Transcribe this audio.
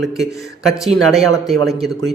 கட்சியின் அடையாளத்தை வழங்கியது குறித்து.